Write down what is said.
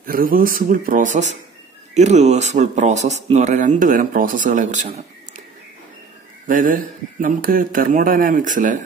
Reversible process, irreversible process എന്ന് പറയുന്ന രണ്ട് തരം പ്രോസസ്സുകളെ കുറിച്ചാണ്. അതായത് നമുക്ക് തെർമോഡൈനാമിക്സിൽ